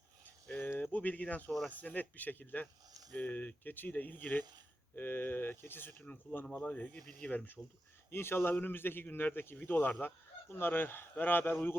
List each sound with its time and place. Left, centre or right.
0.5 s a sound: left
1.8 s speech: left
6.6 s speech: left
8.1 s speech: left